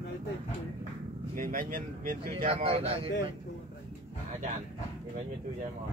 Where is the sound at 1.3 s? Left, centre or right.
Right.